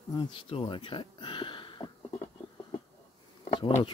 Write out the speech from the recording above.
That's still okay. So what I